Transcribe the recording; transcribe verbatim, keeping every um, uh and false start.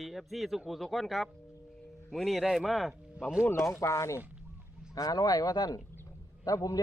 FC สุขุสุขคนครับ มื้อนี้ได้มาประมูลหนองปลานี่ ห้าร้อยว่าท่าน ถ้าผม